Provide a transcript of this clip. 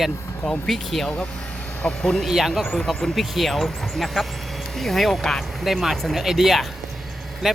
ยนของพี่เขียวครับ ขอบคุณอีกอย่างก็คือขอบคุณพี่เขียวนะครับ ที่ให้โอกาสได้มาเสนอไอเดีย และ